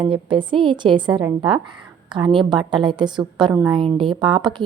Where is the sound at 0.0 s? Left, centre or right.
Right.